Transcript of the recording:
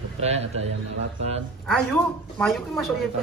Geprek, ada ayam lalapan. Ayo, mayu ki masuk.